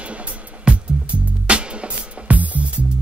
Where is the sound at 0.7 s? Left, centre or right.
Right.